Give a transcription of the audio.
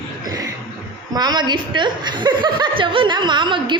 మామ గిఫ్ట్ చెప్పునా? మామ గిఫ్ట్.